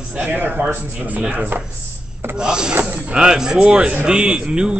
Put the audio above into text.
Chandler Parsons for the Mavericks. All right, for the New